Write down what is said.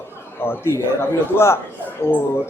ဟောတည်တယ်နောက်ပြီးတော့ သူကဟို